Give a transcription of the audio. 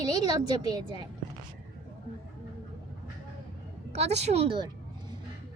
লজ্জা পেয়ে যায়। কত সুন্দর।